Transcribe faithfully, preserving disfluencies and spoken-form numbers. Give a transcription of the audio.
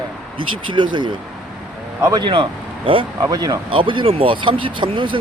육십칠 년생이에요. 아버지는? 어? 아버지는? 아버지는 뭐 삼십삼 년생.